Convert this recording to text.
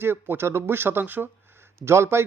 95%, Jalpaiguri.